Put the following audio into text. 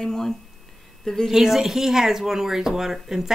One? The video? He has one where he's water. In fact,